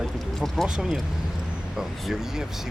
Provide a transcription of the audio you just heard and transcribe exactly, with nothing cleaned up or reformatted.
Вопросов нет. Є, є всі.